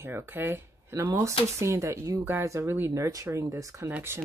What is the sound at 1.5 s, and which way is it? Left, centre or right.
Speech, right.